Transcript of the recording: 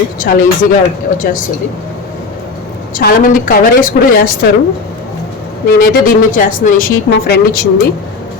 చాలా ఈజీగా వచ్చేస్తుంది. చాలామంది కవర్ వేసి కూడా చేస్తారు. నేనైతే దీని మీద చేస్తున్నాను. ఈ షీట్ మా ఫ్రెండ్ ఇచ్చింది.